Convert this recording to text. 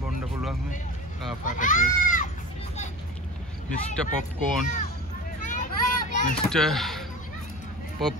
බොන්න පුළුවන් මේ කාෆර් එකේ. Mister popcorn, mister.